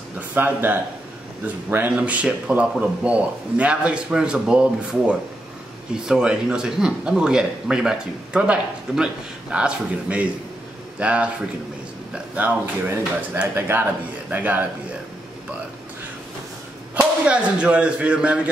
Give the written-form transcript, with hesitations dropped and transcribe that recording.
The fact that this random shit pull up with a ball, never experienced a ball before. He throw it, he knows, say, let me go get it, bring it back to you. Throw it back. That's freaking amazing. That's freaking amazing. That I don't care what anybody said. That gotta be it. That gotta be it. But hope you guys enjoyed this video, man.